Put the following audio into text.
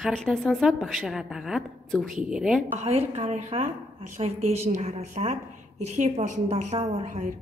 Анхааралтай сонсоод багшийгаа дагаад зөв хийгээрэй. Хоёр гарынхаа алгыг дээш нь харуулад эрхий болон долоовор хоёр.